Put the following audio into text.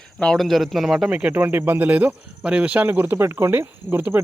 రావడం జరుగుతుందన్నమాట. మీకు ఎటువంటి ఇబ్బంది లేదు. మరి ఈ విషయాన్ని గుర్తుపెట్టుకోండి.